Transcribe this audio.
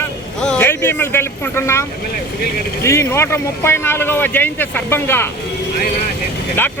జై భీములు తెలుపుకుంటున్నాం. ఈ 134వ జయంతి సందర్భంగా డాక్టర్.